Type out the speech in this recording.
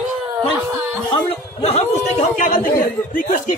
नहीं, हम लोग ना, हम पूछते कि हम क्या गलती किए, रिक्वेस्ट की।